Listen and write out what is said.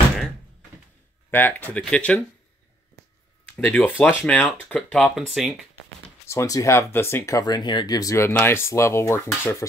There. Back to the kitchen. They do a flush mount, cooktop and sink. So once you have the sink cover in here, it gives you a nice level working surface.